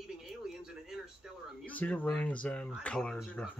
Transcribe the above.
Aliens in an interstellar amusement Secret Rings and colors.